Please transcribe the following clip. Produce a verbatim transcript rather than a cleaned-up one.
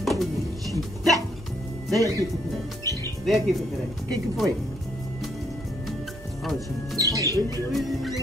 Bonitinho. Vem aqui, Pepereca. Vem aqui, Pepereca. O que que foi? Ó, gente. Ai, ai, ai.